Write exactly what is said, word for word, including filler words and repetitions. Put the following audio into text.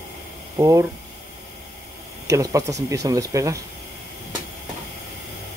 Por que las pastas empiezan a despegar.